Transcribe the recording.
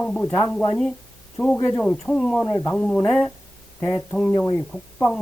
국방부 장관이 조계종 총무원을 방문해 대통령의 국방